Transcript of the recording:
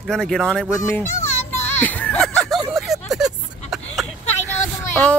Gonna get on it with me? No, I'm not. Look at this. I know. Look at my